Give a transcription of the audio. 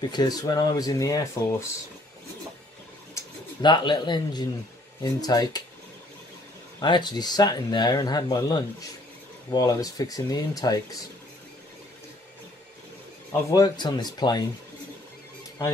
Because when I was in the Air Force, that little engine intake, I actually sat in there and had my lunch while I was fixing the intakes. I've worked on this plane.